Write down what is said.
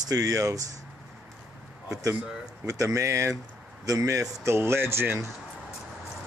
Studios with the man, the myth, the legend.